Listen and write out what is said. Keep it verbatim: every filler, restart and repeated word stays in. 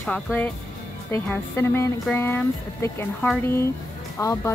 Chocolate. They have cinnamon grams, thick and hearty, all butter.